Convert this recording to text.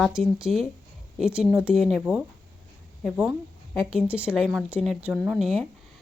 5 ইঞ্চি এই চিহ্ন দিয়ে নেব এবং 1 ইঞ্চি সেলাই মার্জিনের জন্য নিয়ে।